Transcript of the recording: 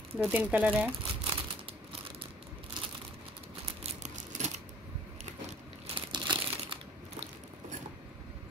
2-3 colour है।